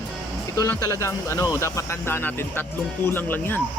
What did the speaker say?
Ito lang talaga ang ano, dapat tandaan natin, tatlong kulang lang yan.